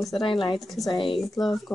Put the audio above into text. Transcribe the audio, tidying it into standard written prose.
That I liked because I love going.